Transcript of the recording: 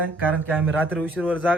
कारण की आम्ही रात्री उशीरवर जागा.